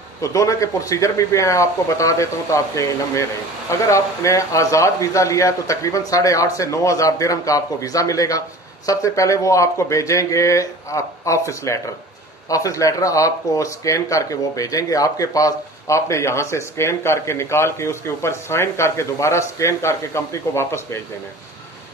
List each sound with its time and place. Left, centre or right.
0.2 s a man's voice: left